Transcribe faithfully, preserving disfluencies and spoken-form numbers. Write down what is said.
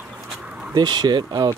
This shit out.